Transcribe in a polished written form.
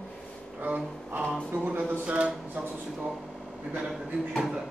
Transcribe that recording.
A dohodnete se, za co si to vyberete, využijete.